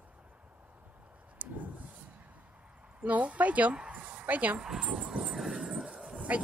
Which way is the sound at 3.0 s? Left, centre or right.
Right.